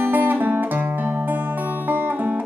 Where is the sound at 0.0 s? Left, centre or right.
Right.